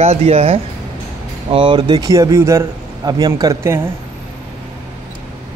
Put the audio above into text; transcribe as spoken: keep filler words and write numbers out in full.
दिया है और देखिए अभी उधर अभी हम करते हैं।